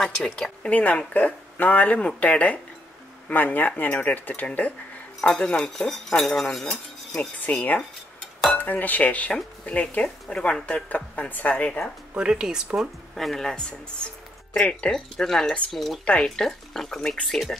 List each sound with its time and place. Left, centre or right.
0.0 s speech: centre
5.6 s speech: centre
7.2 s speech: left
10.0 s speech: centre
12.2 s speech: centre
13.1 s speech: centre